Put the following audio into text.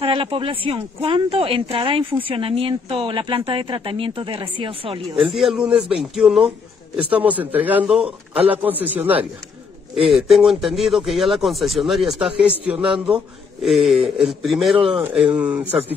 Para la población, ¿cuándo entrará en funcionamiento la planta de tratamiento de residuos sólidos? El día lunes 21 estamos entregando a la concesionaria. Tengo entendido que ya la concesionaria está gestionando el primero en certificación.